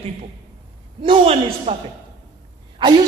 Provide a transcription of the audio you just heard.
People. No one is perfect. Are you